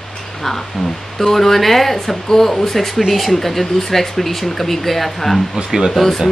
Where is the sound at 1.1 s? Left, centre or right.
Centre.